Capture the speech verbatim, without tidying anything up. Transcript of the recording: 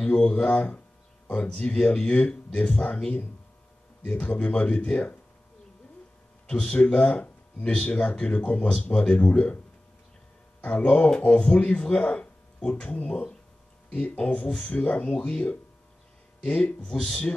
Y aura en divers lieux des famines, des tremblements de terre. Tout cela ne sera que le commencement des douleurs. Alors on vous livrera au tourment et on vous fera mourir et vous serez.